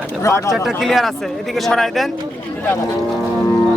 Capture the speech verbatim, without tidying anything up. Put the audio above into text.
বাচ্চাটা ক্লিয়ার আছে, এদিকে সরাই দেন।